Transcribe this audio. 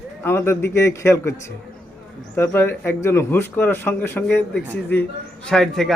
আমাদের দিকে খেয়াল করছে। তারপর একজন হুশ করার সঙ্গে সঙ্গে দেখছি যে সাইড থেকে।